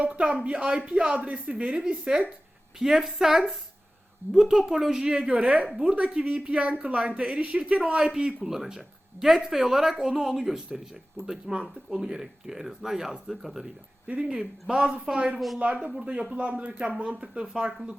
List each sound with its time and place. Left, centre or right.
0.0 s speech: right
2.7 s speech: centre
5.3 s speech: right; by 13.7 s centre
14.1 s speech: centre
15.5 s speech: right
17.4 s speech: centre